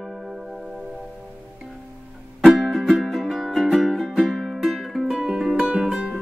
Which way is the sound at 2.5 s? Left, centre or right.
Centre.